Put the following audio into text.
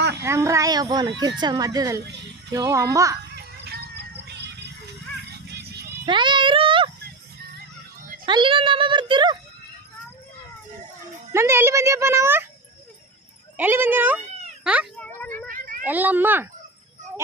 ನಮ್ಮ ರಾಯ ಒಬ್ಬವನು ಕಿರ್ಚ ಮಧ್ಯದಲ್ಲಿ. ಯೋ ಅಂಬ ರಾಯ ಇರು, ಅಲ್ಲಿ ಒಂದು ಅಮ್ಮ ಬರ್ತಿರು. ನಂದು ಎಲ್ಲಿ ಬಂದಿಯಪ್ಪ ನಾವು? ಎಲ್ಲಿ ಬಂದಿ ನಾವು? ಹಾ, ಎಲ್ಲಮ್ಮ.